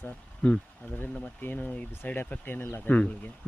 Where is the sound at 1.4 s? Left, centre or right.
Left.